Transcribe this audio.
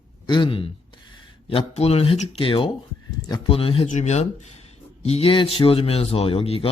은 약분을 해줄게요. 약분을 해주면 이게 지워지면서 여기가